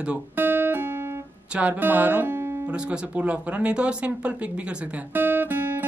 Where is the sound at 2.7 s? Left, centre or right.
Right.